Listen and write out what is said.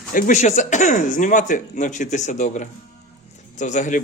Якби ще це знімати навчитися добре, то взагалі.